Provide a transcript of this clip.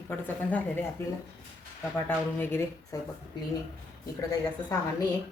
इकडचं पण झालेलं आहे आपल्याला, कपाटावरून वगैरे सर्व क्लिनिंग. इकडं काही जास्त सामान नाही आहे.